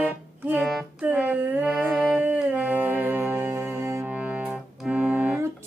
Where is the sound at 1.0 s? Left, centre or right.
Right.